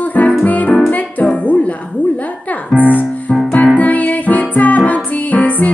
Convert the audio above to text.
Graag meedoen met de hula hula dans. Pak dan je gitaar, want die is in.